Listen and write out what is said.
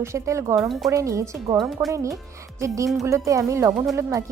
সর্ষের তেল গরম করে নিয়েছি। গরম করে নিয়ে যে ডিমগুলোতে আমি লবণ হলুদ মাখিয়ে।